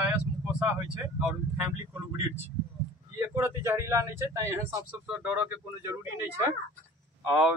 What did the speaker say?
मुकोसा होइ छै और फैमिली कोलुब्रिड छै। ई एको रत्ती जहरीला नहि छै, तैं एहन साँप सबसँ डरऽ के कोनो जरूरी नहि छै। और।